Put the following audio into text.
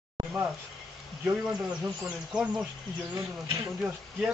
Demás. Yo vivo en relación con el cosmos y yo vivo en relación con Dios.